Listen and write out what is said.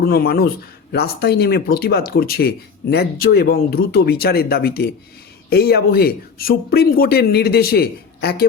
মানুষ রাস্তায় নেমে প্রতিবাদ করছে ন্যায্য এবং দ্রুত বিচারের দাবিতে। এই আবহে সুপ্রিম কোর্টের নির্দেশে।